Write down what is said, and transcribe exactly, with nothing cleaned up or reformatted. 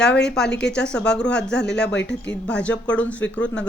यावेळी पालिकेच्या सभागृहात झालेल्या बैठकीत भाजपकडून स्वीकृत.